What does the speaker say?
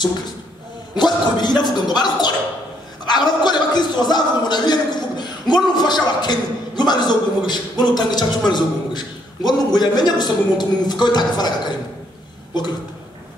Kristo. Ngo ariko Bibiliya iravuga ngo abarokore bakristo bazavuga ngo na Bibiliya ni kuvuga ngo nufasha abakene ngo Imana izoguha umugisha, ngo nutanga icyacu Imana izoguha umugisha, ngo yamenye gusa ngo umuntu mu mufuka we nta gafaranga karimo, ngo akiruta.